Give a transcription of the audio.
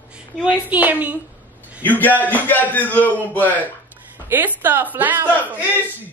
You ain't scaring me. You got this little one, but it's the flower. This stuff itchy.